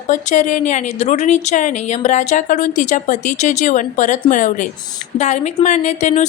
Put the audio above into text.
तपश्चर्येने आणि दृढ निश्चयाने यमराजाकडून तिच्या पतीचे जीवन परत मिळवले. धार्मिक मान्यतेनुसार.